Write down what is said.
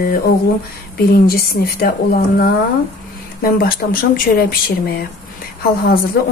Oğlum birinci sinifdə olandan mən başlamışam çörək bişirməyə. Hal-hazırda.